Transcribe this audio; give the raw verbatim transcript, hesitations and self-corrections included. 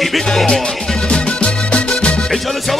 Y Víctor. Échale sabor.